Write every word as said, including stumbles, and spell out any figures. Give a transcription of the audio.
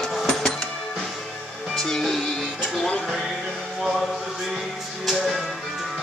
T twenty.